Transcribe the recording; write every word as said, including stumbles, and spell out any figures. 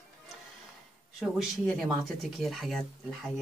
شو وش هي اللي ما أعطيتك هي الحياة الحياة؟